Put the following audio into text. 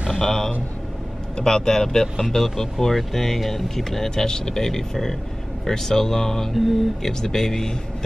About that umbilical cord thing and keeping it attached to the baby for so long gives the baby.